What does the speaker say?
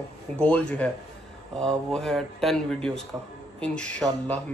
गोल जो है वो है 10 वीडियोस का इंशाल्लाह।